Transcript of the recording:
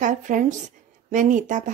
नमस्कार फ्रेंड्स, मैं नीता।